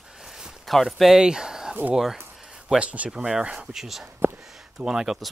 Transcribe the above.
Cardiff Bay or Weston-super-Mare, which is the one I got this